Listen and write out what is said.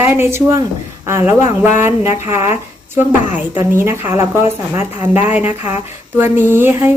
ได้ในช่วงระหว่างวันนะคะ ช่วงบ่ายตอนนี้นะคะ เราก็สามารถทานได้นะคะ ตัวนี้ให้